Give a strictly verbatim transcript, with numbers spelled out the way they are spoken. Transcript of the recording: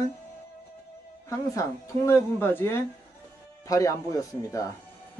항상 통 넓은 바지에 발이 안 보였습니다.